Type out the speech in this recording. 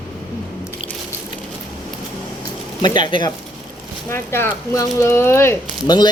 มาจากไหนครับ มาจากเมืองเลย เมืองเลย